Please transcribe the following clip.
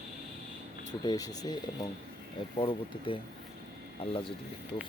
ছুটে এসেছি এবং পরবর্তীতে আল্লাহ যদি তৌফিক।